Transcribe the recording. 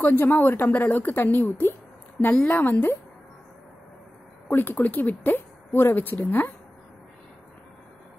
கொஞ்சமாக ஒரு டம்ளர் அளவுக்கு தண்ணி ஊற்றி நல்லா வந்து குலுக்கி குலுக்கி விட்டு ஊற வச்சிடுங்க.